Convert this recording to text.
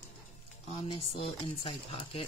on this little inside pocket.